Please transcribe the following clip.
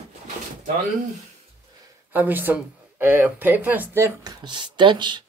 Dann habe ich so ein Paper Stash.